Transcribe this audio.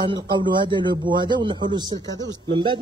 نلقاو له هذا le bout هذا ونحوا له السلك هذا. من بعد.